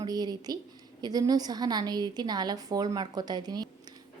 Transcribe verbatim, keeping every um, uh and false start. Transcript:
ನೋಡಿ, ಈ ರೀತಿ ಇದನ್ನು ಸಹ ನಾನು ಈ ರೀತಿ ನಾಲ್ಕು ಫೋಲ್ಡ್ ಮಾಡ್ಕೋತಾ ಇದ್ದೀನಿ.